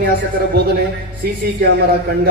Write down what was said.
ಉಪನ್ಯಾಸಕರ ಬೋಧನೆ, CC camera.